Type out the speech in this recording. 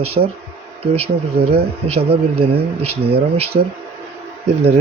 Arkadaşlar, görüşmek üzere. İnşallah birilerinin işine yaramıştır. Birileri.